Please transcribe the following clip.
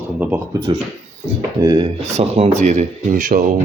Altında bax bu cür saxlanıcı yeri inşa olunub.